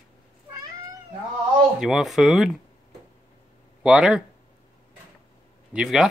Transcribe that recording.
No. You want food? Water? You've got